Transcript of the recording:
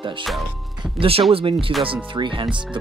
That show. The show was made in 2003, hence the